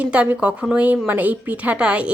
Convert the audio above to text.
কিন্তু আমি কখনোই মানে এই পিঠাটা।